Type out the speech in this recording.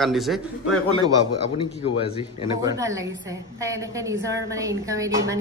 কান্দিছে। তো একো নাই। ক'ব আপুনি কি ক'ব আজি এনেকুৱা? বহুত ভাল লাগিছে, তাই এনেকে নিজৰ মানে ইনকামেদি ইমান।